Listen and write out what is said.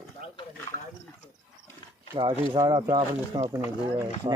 ఈసారి ఆ పేపర్ తీసుకుని వస్తున్నాయి.